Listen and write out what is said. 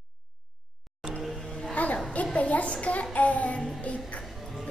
Hallo, ik ben Jeske en ik